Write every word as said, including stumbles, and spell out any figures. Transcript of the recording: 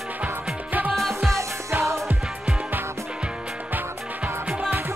Come on, let's go. Come on, come